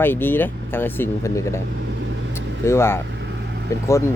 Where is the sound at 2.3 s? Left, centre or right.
Centre.